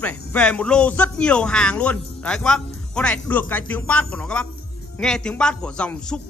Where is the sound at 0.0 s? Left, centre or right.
Centre.